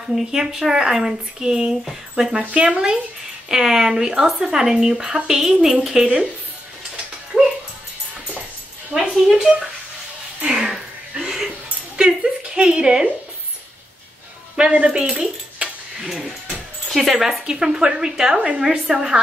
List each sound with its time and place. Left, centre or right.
0.1 s speech: centre
2.5 s speech: centre
8.9 s speech: centre
10.7 s a sound: centre
14.6 s speech: right
17.1 s speech: centre